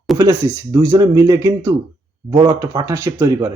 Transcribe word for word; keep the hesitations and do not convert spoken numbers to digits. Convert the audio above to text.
Du Plessis দুইজনে মিলে কিন্তু বড় একটা পার্টনারশিপ তৈরি করে।